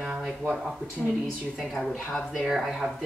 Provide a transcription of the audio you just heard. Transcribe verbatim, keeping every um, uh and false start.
Like, what opportunities do you think I would have there? I have